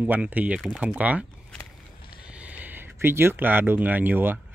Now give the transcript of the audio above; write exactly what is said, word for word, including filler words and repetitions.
Quanh thì cũng không có. Phía trước là đường nhựa.